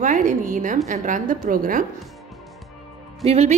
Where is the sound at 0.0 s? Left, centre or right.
Right.